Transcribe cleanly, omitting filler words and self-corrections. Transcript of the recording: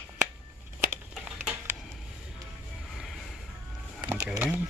Okay.